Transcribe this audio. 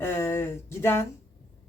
Giden.